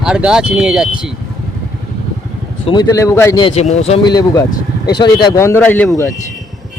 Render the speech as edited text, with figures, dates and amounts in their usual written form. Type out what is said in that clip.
আর গাছ নিয়ে যাচ্ছি। সুমিত লেবু গাছ নিয়েছে, মৌসুমি লেবু গাছ, সরি এটা গন্ধরাজ লেবু গাছ।